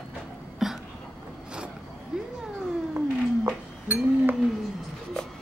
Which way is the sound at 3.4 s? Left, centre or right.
Right.